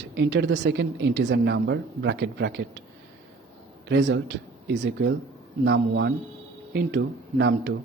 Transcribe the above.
Enter the second integer number bracket bracket. Result is equal num1 into num2.